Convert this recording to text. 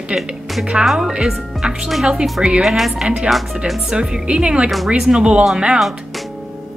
Cacao is actually healthy for you. It has antioxidants. So if you're eating like a reasonable amount,